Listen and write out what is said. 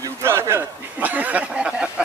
You driving?